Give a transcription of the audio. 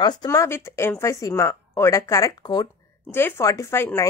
Asthma with எம்ஃபைசீமா ஓட correct code J45.